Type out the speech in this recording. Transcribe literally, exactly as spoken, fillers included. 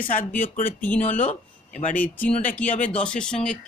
সাত বিয়োগ করে তিন হলো। এবারে চিহ্নটা কী হবে? দশের সঙ্গে।